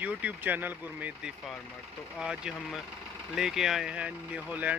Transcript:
YouTube channel Gurmeet the farmer. तो आज हम लेके आए हैं न्यू हॉलैंड।